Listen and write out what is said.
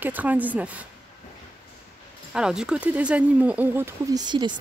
99. Alors du côté des animaux, on retrouve ici les